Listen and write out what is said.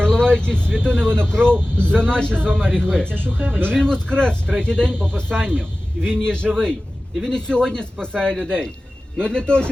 Проливаючи святу невинну кров за наші з вами гріхи. Вулиця Шухевича. Но він воскрес в третій день по Писанню. І він є живий. І він і сьогодні спасає людей. Но для того, щоб